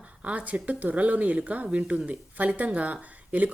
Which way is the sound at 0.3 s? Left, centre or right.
Right.